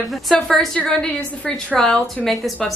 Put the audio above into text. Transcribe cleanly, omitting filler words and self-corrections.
So first you're going to use the free trial to make this website.